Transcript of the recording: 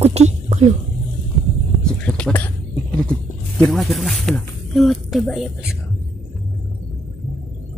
Kuti, kalau. Cepat, cepat. Jeruk lah, jeruk lah, jeruk lah. Ini mau coba ya, bosku.